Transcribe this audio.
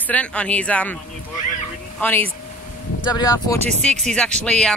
Accident on his WR426. He's actually